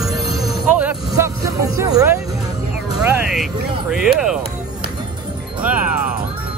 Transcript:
Oh, that's the top symbol too, right? All right, good for you. Wow.